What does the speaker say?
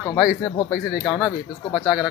भाई इसमें बहुत पैसे लेकर आओ ना अभी, तो उसको बचा के रखो।